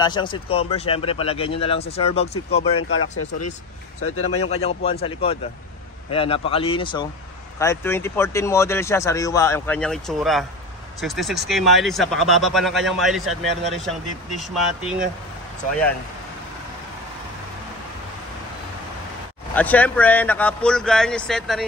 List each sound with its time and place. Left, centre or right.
0.0 s speech: centre
2.9 s speech: left
4.4 s speech: left; by 15.0 s centre
19.5 s speech: centre